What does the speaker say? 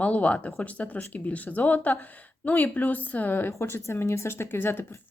Малувато, хочеться трошки більше золота. Ну і плюс хочеться мені все ж таки взяти.